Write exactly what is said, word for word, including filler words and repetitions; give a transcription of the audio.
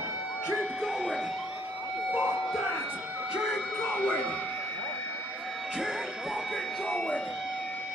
Keep going! Fuck that! Keep going! Keep fucking going!